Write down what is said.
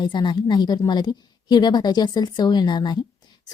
नाही, नाहीतर तुम्हाला ती हिरव्या भाताची अस्सल चव येणार नाही.